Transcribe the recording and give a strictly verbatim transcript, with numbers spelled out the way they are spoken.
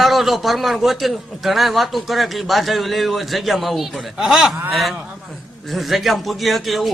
દાડો જો પરમાણ ગોતીને ઘણા વાતો કરે કે ઈ બાધાયું લેવી હોય, જગ્યામાં આવવું પડે. હે? જગ્યામાં પૂગી શકે એવું.